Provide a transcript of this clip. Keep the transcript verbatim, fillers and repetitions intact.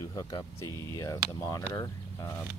Hook up the, uh, the monitor. Um,